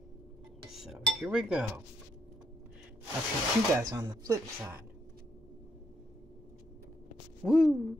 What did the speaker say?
So here we go. I'll catch you guys on the flip side. Woo!